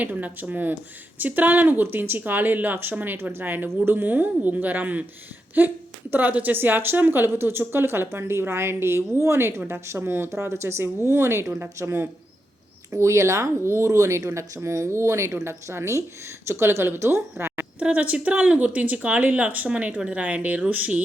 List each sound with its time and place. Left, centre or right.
0.0 s a woman's voice: right
10.2 s speech: right
12.9 s a woman's voice: right
17.7 s a woman's voice: right